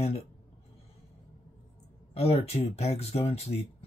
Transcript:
And other two pegs go into the